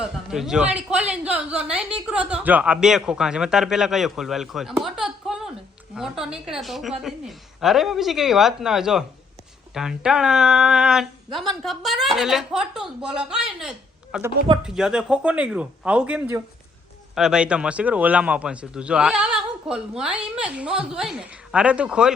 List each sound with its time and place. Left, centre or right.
0.0 s a woman's voice: centre